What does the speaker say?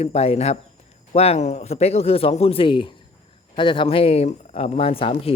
ขึ้นไปนะครับ กว้างสเปคก็คือ2คูณ4ถ้าจะทำให้ประมาณ3ขีด